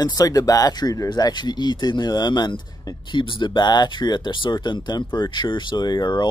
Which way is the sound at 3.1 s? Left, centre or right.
Left.